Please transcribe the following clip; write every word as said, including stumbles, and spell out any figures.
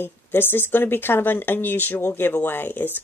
This is gonna be kind of an unusual giveaway. It's